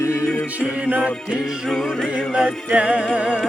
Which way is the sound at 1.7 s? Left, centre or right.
Centre.